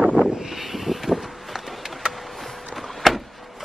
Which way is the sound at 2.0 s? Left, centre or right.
Right.